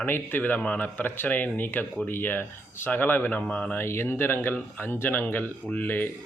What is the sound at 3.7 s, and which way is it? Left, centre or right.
Speech, left.